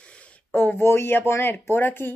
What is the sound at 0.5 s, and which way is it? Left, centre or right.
Speech, left.